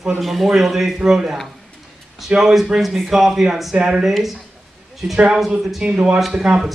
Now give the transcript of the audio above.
For the Memorial Day Throwdown. She always brings me coffee on Saturdays. She travels with the team to watch the competition.